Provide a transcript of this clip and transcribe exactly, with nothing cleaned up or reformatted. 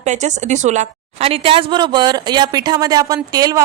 Patches दिसू लागतात. आणि त्याचबरोबर या पिठामध्ये आपण तेल.